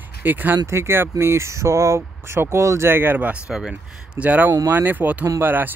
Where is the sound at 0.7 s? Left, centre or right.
Right.